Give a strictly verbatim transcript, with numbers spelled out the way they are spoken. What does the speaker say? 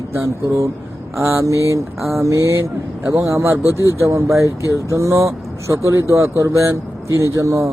দান করুন, আমিন আমিন। এবং আমার বদিউজ্জামান ভাইয়ের জন্য সকলেই দোয়া করবেন, তিনি যেন।